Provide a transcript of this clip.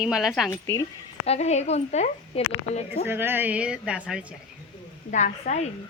मला सांगतील. काका, हे कोणतं आहे येलो कलरचं? सगळं हे दासाळीचे आहे. दासाळी.